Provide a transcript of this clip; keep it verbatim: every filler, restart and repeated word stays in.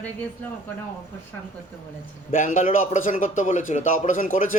গেছিলাম, ওখানে অপারেশন করতে বলেছিল। ব্যাঙ্গালোরে অপারেশন করতে বলেছিল, তা অপারেশন করেছে?